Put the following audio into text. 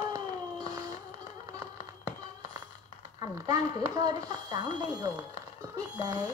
Hành trang tiểu thơ đã sắp sẵn đây rồi, tiết đệ.